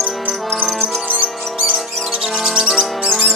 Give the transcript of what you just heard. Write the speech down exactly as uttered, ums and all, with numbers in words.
(no speech)